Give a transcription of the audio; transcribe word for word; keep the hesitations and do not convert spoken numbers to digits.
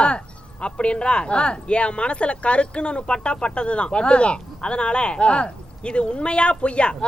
அப்படி என்றால் என் மனசுல கருக்குன்னு ஒண்ணு பட்டா பட்டதுதான். பட்டுதான். அதனால இது உண்மையா பொய்யா?